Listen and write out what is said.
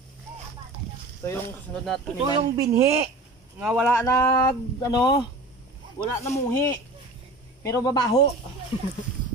Ito yung susunod na Ito yung binhi nga wala nag ano, wala na muhi. Pero babaho.